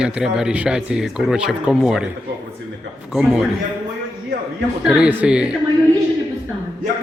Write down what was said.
Треба рішати, коротше, в коморі. Такого працівника. В коморі. Я думаю, є Криси. Це моє рішення поставити. Як